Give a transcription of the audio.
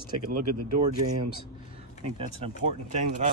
Let's take a look at the door jambs. I think that's an important thing that I